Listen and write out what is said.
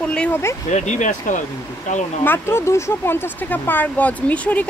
করলেই হবে। এটা deep ash colour কিন্তু, কালো না। মাত্র 250 টাকা পার গজ। মিশরি।